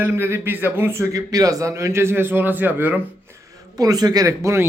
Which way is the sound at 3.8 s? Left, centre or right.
Right.